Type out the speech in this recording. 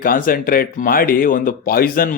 Concentrate ಮಾಡಿ ಒಂದು Poisson.